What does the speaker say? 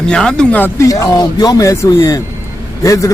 အများသူငါသိအောင်ပြောမယ်ဆိုရင်ဘယ်စ